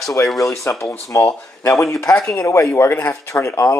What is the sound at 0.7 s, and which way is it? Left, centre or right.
Speech, left.